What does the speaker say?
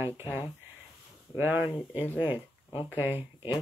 My cat. Where is it? Okay,